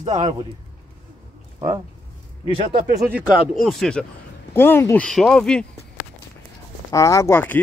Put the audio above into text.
Da árvore. Tá? E já está prejudicado. Ou seja, quando chove, a água aqui.